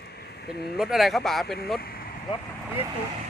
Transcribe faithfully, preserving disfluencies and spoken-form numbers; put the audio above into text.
เป็นรถอะไรครับป๋าเป็นรถ รถอีซู